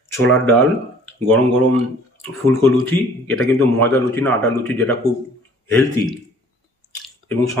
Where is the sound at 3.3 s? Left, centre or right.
Centre.